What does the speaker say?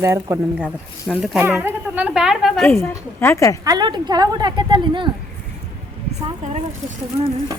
ಬೇರೆ ಕೊಡು ನನ್ಗಾದ್ರೆ, ನಂದು ಖಾಲಿ. ನನಗೆ ಬ್ಯಾಡ ಬ್ಯಾಡ, ಸಾಕು. ಯಾಕೆ? ಅಲ್ಲಿ ಒಟ್ಟು ಕೆಳಗೆ ಊಟ ಹಾಕತ್ತಲ್ಲ ನೀನು, ಸಾಕು. ಅದ್ರಾಗ ತಗೊಳೋಣ.